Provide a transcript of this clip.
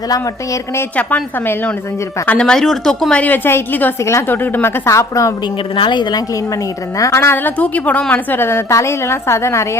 அதெல்லாம் மட்டும் ஏற்கனவே ஜப்பான் சமையல்னு ஒன்று செஞ்சிருப்பேன். அந்த மாதிரி ஒரு தொக்கு மாதிரி வச்சா இட்லி தோசைக்கெல்லாம் தொட்டுக்கிட்டு மக்க சாப்பிடும் அப்படிங்கிறதுனால இதெல்லாம் க்ளீன் பண்ணிட்டு இருந்தேன். ஆனா அதெல்லாம் தூக்கி போடவும் மனசு வராது. அந்த தலையிலலாம் சதை நிறைய.